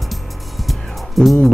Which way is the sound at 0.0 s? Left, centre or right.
Centre.